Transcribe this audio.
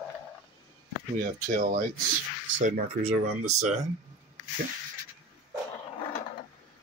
We have tail lights, side markers over on the side. Okay.